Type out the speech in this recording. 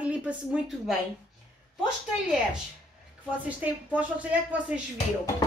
E limpa-se muito bem. Para os talheres que vocês têm, para os talheres que vocês viram,